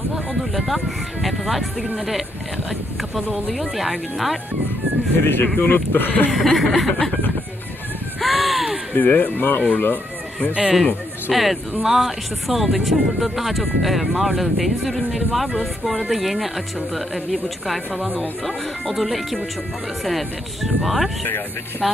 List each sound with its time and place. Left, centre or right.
0.4 s speech: centre
3.5 s speech: centre
5.2 s speech: left
6.3 s speech: centre
8.2 s a sound: centre
8.9 s speech: left
11.3 s speech: centre